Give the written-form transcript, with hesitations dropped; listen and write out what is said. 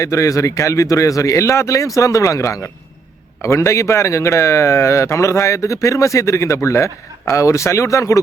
துறையோ சரி, கல்வித்துறையோ சரி, எல்லாத்துலேயும் சிறந்து விளங்குறாங்க. இன்றைக்கு பாருங்க, எங்கட தமிழர் தாயத்துக்கு பெருமை சேர்த்திருக்கு இந்த புள்ள. ஒரு சல்யூட் தான்.